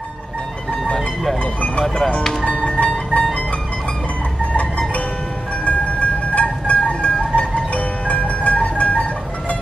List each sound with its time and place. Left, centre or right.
1.4 s speech: left
2.6 s music: centre
5.7 s a sound: left
6.9 s music: left